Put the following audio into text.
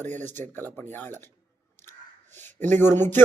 Real estate களப்பணியாளர். இன்னைக்கு ஒரு முக்கிய